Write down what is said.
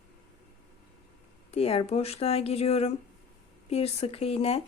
Diğer boşluğa giriyorum. Bir sık iğne.